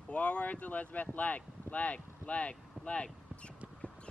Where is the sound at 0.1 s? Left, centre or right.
Left.